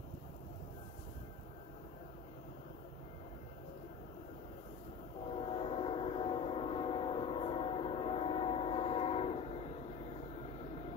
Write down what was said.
(no speech)